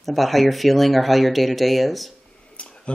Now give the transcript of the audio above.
About how you're feeling or how your day-to-day is?